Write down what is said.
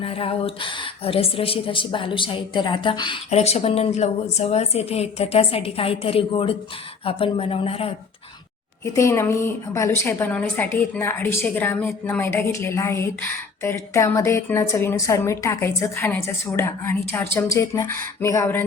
आहोत रसरशीत अशी बालुशाही. तर आता रक्षाबंधन जवळच येते, तर त्यासाठी काहीतरी गोड आपण बनवणार आहोत. इथे ना मी बालुशाही बनवण्यासाठी इथनं 250 ग्राम इथनं मैदा घेतलेला आहे. तर त्यामध्ये इथनं चवीनुसार मीठ टाकायचं, खाण्याचा सोडा आणि 4 चमचे इथनं मी गावरान.